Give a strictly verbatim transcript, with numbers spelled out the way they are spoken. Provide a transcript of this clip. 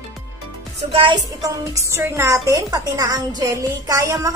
So guys, itong mixture natin, pati na ang jelly, kaya